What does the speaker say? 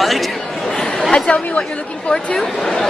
And tell me what you're looking forward to.